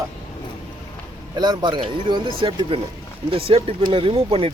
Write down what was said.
எல்லாரும் பாருங்கள், இது வந்து சேஃப்டி பின்னு. இந்த சேஃப்டி பின்னை ரிமூவ் பண்ணிட்டு.